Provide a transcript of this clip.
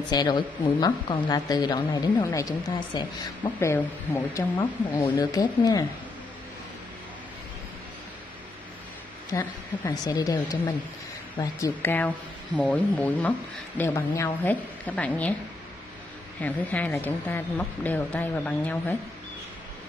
Sẽ đổi mũi móc, còn là từ đoạn này đến đoạn này chúng ta sẽ móc đều mỗi chân móc một mũi nửa kép nha. Đó, các bạn sẽ đi đều cho mình và chiều cao mỗi mũi móc đều bằng nhau hết các bạn nhé. Hàng thứ hai là chúng ta móc đều tay và bằng nhau hết.